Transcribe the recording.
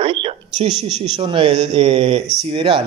Sí, son siderales.